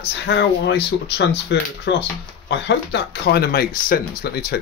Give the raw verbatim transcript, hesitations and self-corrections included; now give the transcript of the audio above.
That's how I sort of transfer across. I hope that kind of makes sense. Let me take